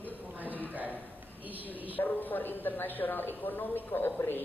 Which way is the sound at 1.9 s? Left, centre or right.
Left.